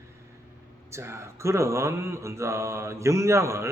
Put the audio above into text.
자, 그런 이제 역량을.